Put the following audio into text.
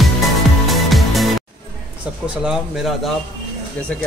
सबको सलाम, मेरा आदाब। जैसे कि।